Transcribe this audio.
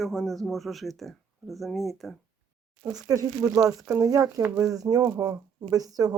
Цього не зможу жити, розумієте? Ну, скажіть, будь ласка, ну як я без нього, без цього?